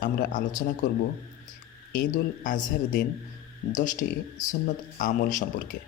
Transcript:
আমরা আলোচনা করব ঈদুল আজহার দিন 10টি সুন্নত আমল সম্পর্কে।